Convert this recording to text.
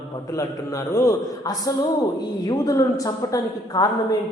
భటులు అంటున్నారు, అసలు ఈ యూదులను చంపటానికి కారణం ఏంటి?